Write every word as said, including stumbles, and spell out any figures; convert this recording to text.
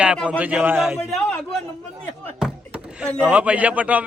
પાંચસો જેવા આયા છે. હવે પૈસા પટવા.